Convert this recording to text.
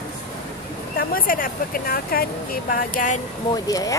Pertama saya nak perkenalkan di bahagian mode dia ya.